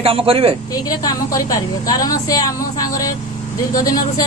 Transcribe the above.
କାମ କରିବେ? ଠିକରେ କାମ କରିପାରିବେ, କାରଣ ସେ ଆମ ସାଙ୍ଗରେ ଦୀର୍ଘ ଦିନରୁ ସେ।